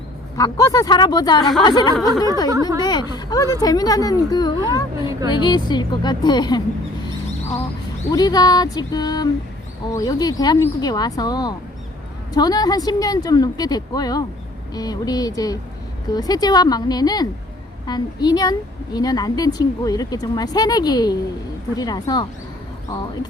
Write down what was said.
바꿔서 살아보자라고 하시는 분들도 있는데 아무튼 재미나는 그 얘기이실 것 같아. 우리가 지금 여기 대한민국에 와서 저는 한 10년 좀 넘게 됐고요. 예, 우리 이제 그 셋째와 막내는 한 2년, 2년 안 된 친구 이렇게 정말 새내기들이라서 이렇게.